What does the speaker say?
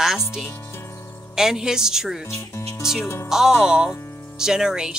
Everlasting, and his truth to all generations.